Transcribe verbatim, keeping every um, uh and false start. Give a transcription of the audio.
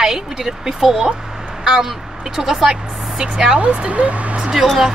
We did it before. Um, it took us like six hours, didn't it? To do all our